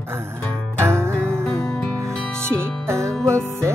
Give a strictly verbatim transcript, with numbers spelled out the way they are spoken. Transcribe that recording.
ああ幸せ。